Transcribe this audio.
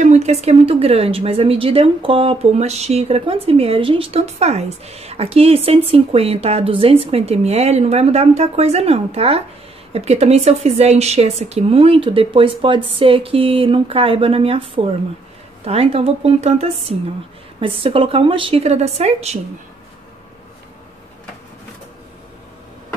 Muito, que essa aqui é muito grande, mas a medida é um copo, uma xícara, quantos ml, gente, tanto faz. Aqui, 150 a 250 ml, não vai mudar muita coisa não, tá? É porque também se eu fizer encher essa aqui muito, depois pode ser que não caiba na minha forma, tá? Então, eu vou pôr um tanto assim, ó. Mas se você colocar uma xícara, dá certinho.